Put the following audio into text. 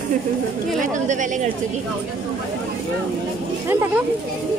मैं तुमसे पहले कर चुकी। पकड़ो।